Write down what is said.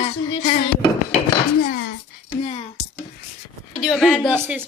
Ne? Ne? Video beğendiyseniz.